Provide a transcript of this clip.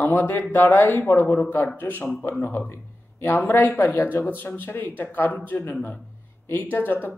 আমাদের দ্বারাই বড় বড় কার্য সম্পন্ন হবে, এ আমরাই পারি। আর জগৎ সংসারে এটা কারুর জন্য নয়। এইটা যত।